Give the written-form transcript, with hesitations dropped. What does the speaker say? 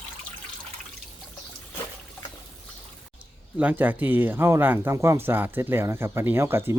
หลังจากที่เฮาล้างทำความสะอาดเสร็จแล้วนะครับ บัดนี้เฮาก็สิ